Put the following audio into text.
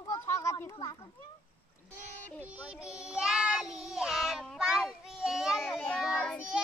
6 गते खुल्छ। Apple.